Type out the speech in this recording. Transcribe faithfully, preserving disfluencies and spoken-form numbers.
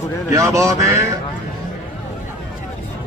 क्या बात है।